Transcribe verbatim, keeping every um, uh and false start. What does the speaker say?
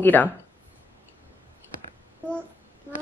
고기랑.